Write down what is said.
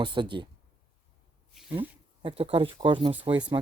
Саді. Як то кажуть, в кожного свої смаки.